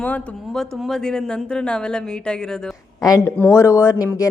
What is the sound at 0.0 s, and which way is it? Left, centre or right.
Speech, left.